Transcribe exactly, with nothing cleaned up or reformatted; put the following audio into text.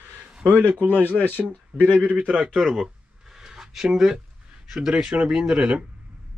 Öyle kullanıcılar için birebir bir traktör bu. Şimdi şu direksiyonu bir indirelim.